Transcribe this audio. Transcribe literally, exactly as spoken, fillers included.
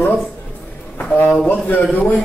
Europe. Uh, what we are doing.